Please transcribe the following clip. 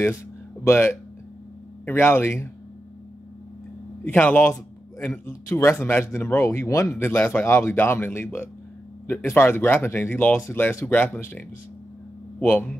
This, but in reality, he kind of lost in two wrestling matches in a row. He won his last fight, obviously dominantly, but as far as the grappling exchange, he lost his last two grappling exchanges. Well,